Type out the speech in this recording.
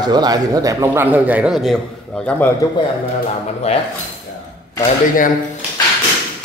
Sửa lại thì nó đẹp long lanh hơn vậy rất là nhiều. Rồi cảm ơn, chúc mấy anh làm mạnh khỏe. Rồi em đi nha anh.